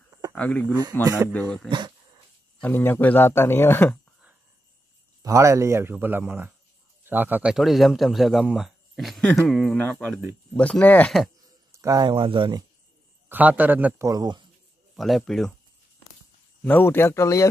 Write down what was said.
આગળ ગ્રુપમાં નાખ દેવો છે. અને અહીંયા કોઈ જાતા નહીં, ભાડે લઈ આવીશું ભલા માણા. શાખા કઈ થોડી જેમ તેમ છે ગામમાં. હું ના પાડી દઈ. બસ ને, કાંઈ વાંધો નહીં. ખાતર જ નથી ફોડવું, ભલે પીડ્યું. નવું ટ્રેક્ટર લઈ.